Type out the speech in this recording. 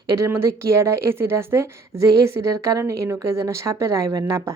এটার মধ্যে কি একটা অ্যাসিড আছে, যে অ্যাসিডের কারণে এনুকে যেন সাপের আইবেন না পা।